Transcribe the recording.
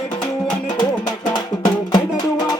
అని దోమ కాటుతో మెదడు.